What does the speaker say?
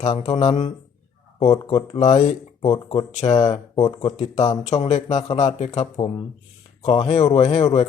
ทางเท่านั้น โปรดกดไลค์ โปรดกดแชร์ โปรดกดติดตามช่องเลขนาคราชด้วยครับผม ขอให้รวยให้รวย